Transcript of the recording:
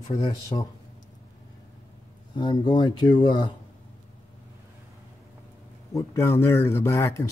For this, so I'm going to whip down there to the back and